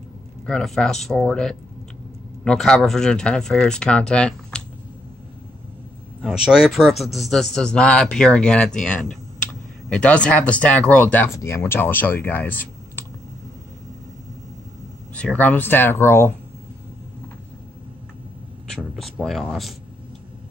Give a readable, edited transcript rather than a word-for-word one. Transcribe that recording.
Gotta fast forward it. No copy refrigerant antenna figures content. I'll show you proof that this does not appear again at the end. It does have the static roll of death at the end, which I will show you guys. So here comes the static roll. Turn the display off.